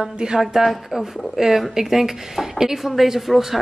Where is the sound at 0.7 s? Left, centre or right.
Centre.